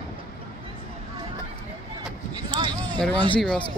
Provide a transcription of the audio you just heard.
31-0.